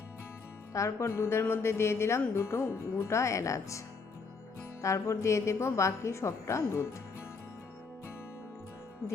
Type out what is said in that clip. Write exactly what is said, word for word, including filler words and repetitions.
তারপর দুধের মধ্যে দিয়ে দিলাম দুটো গোটা এলাচ। তারপর দিয়ে দেব বাকি সবটা দুধ।